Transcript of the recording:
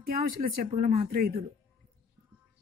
അത്യാവശ്യമുള്ള സ്റ്റെപ്പുകൾ മാത്രമേ എഴുതുള്ളൂ.